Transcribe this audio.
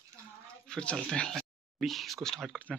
फिर चलते हैं, इसको स्टार्ट करते हैं।